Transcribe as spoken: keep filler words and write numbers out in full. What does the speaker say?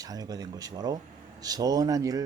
자녀가 된 것이 바로 선한 일을.